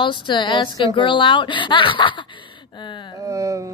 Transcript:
To ask a girl out.